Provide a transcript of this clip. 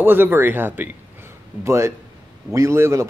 I wasn't very happy, but we live in a